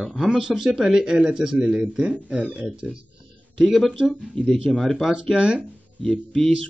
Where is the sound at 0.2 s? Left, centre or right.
Centre.